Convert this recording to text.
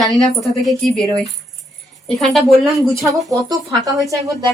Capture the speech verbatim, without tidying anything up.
জানি না কোথা থেকে কি বেরোয়। এখানটা বললাম গুছাবো, কত ফাঁকা হয়েছে একবার দেখ।